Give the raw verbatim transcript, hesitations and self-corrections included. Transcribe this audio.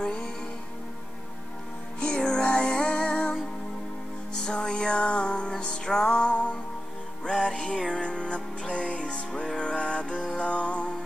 Here I am, so young and strong, right here in the place where I belong.